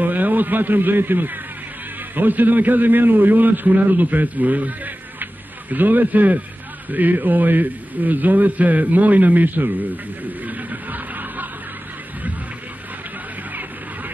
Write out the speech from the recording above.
Evo, ovo smatram za intiman. A hoćete da vam kažem jednu junačku narodnu pesmu. Zove se Moj na Mišaru.